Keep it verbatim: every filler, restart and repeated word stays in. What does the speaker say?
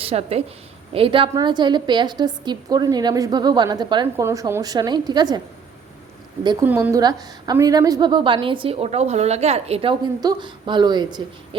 সাথে। এইটা আপনারা চাইলে পেঁয়াজটা স্কিপ করে নিরামিষভাবেও বানাতে পারেন, কোনো সমস্যা নেই, ঠিক আছে? দেখুন বন্ধুরা, আমি নিরামিষভাবেও বানিয়েছি, ওটাও ভালো লাগে আর এটাও কিন্তু ভালো হয়েছে।